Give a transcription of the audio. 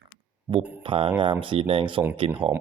บุปผางามสีแดงส่งกลิ่นหอม